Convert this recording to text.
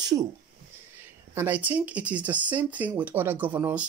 Too. And I think it is the same thing with other governors.